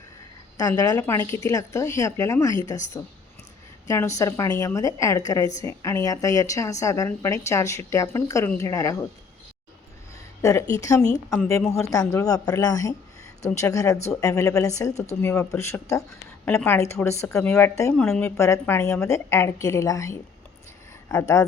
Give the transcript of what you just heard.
तांदळाला पाणी किती लागतं हे आपल्याला माहीत असतं, त्यानुसार पाणी यामध्ये ॲड करायचं आहे. आणि आता याच्या साधारणपणे 4 शिट्ट्या आपण करून घेणार आहोत. तर इथं मी आंबेमोहर तांदूळ वापरला आहे. तुमच्या घरात जो अवेलेबल असेल तो तुम्ही वापरू शकता. मला पाणी थोडंसं कमी वाटतं आहे म्हणून मी परत पाणी यामध्ये ॲड केलेलं आहे. आता.